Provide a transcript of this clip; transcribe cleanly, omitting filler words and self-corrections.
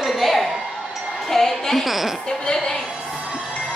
Over there. Okay, thanks. Stay over there, thanks.